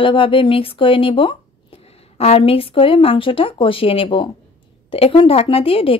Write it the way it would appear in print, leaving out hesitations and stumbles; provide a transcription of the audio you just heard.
ভালোভাবে মিক্স করে নিব আর মিক্স করে মাংসটা কষিয়ে নেব। তো এখন ঢাকনা দিয়ে ঢেকে।